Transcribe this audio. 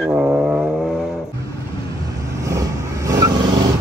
(no speech)